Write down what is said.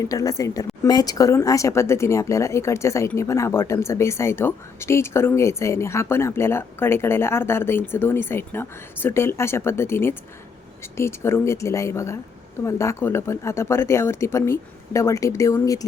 सेंटरला centre match करून अशा पद्धतीने आपल्याला इकडच्या साईडने पण हा बॉटमचा बेस आहे तो स्टिच करून घ्यायचा आहे आणि हा पण आपल्याला कडेकडेला अर्धा अर्धा इंच दोन्ही साईडनं सुटेल अशा पद्धतीनेच स्टिच करून घेतलेला आहे. बघा, तुम्हाला दाखवलं पण. आता परत यावरती पण मी डबल टिप देऊन घेतली.